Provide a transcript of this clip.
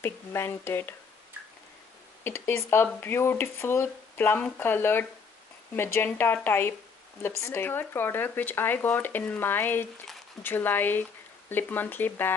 Pigmented. It is a beautiful plum colored magenta type lipstick. And the third product which I got in my July Lip Monthly bag.